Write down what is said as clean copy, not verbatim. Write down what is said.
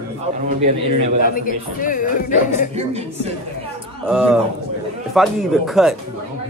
I don't want to be on the internet without permission. If I give you the cut.